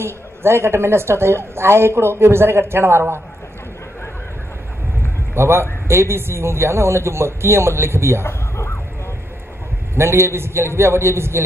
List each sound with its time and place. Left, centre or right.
0.0 s a man's voice: right
5.3 s a man's voice: right
8.2 s a sound: left
9.9 s a man's voice: right